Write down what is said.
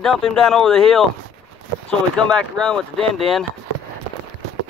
Dump him down over the hill so when we come back to run with the din-din,